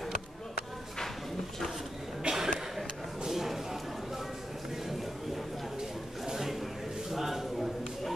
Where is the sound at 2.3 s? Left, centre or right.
Right.